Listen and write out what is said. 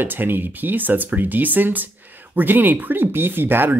At 1080p, so that's pretty decent. We're getting a pretty beefy battery.